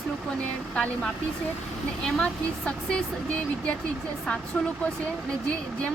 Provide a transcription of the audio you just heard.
લોકોને તાલીમ આપી છે ને એમાંથી સક્સેસ જે વિદ્યાર્થી છે 700 લોકો છે ને જેમ.